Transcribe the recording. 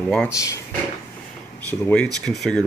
Watts. So the way it's configured